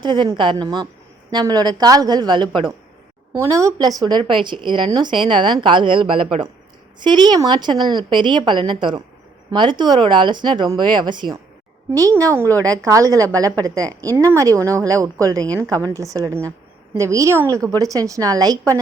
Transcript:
மாற்றுறதன் காரணமாக நம்மளோட கால்கள் வலுப்படும். உணவு ப்ளஸ் உடற்பயிற்சி இது ரெண்டும் சேர்ந்தாதான் கால்கள் பலப்படும். சிறிய மாற்றங்கள் பெரிய பலனை தரும். மருத்துவரோட ஆலோசனை ரொம்பவே அவசியம். நீங்கள் உங்களோட கால்களை பலப்படுத்த என்ன மாதிரி உணவுகளை உட்கொள்கிறீங்கன்னு கமெண்ட்டில் சொல்லிடுங்க. இந்த வீடியோ உங்களுக்கு பிடிச்சிருந்துச்சுன்னா லைக் பண்ணுங்கள்.